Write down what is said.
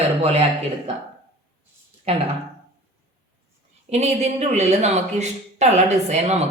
പോലെ ആക്കിയെടുക്കാം. കണ്ടോ? ഇനി ഇതിന്റെ ഉള്ളിൽ നമുക്ക് ഇഷ്ടമുള്ള ഡിസൈൻ നമുക്ക്